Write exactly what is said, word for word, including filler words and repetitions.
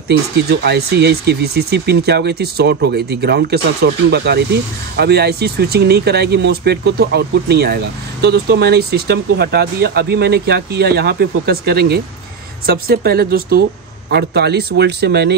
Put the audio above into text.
इसकी जो आईसी है इसकी वीसीसी पिन क्या हो गई थी, शॉर्ट हो गई थी, ग्राउंड के साथ शॉर्टिंग बता रही थी। अभी आईसी स्विचिंग नहीं कराएगी मॉसफेट को तो आउटपुट नहीं आएगा। तो दोस्तों मैंने इस सिस्टम को हटा दिया। अभी मैंने क्या किया, यहाँ पे फोकस करेंगे। सबसे पहले दोस्तों अड़तालीस वोल्ट से मैंने।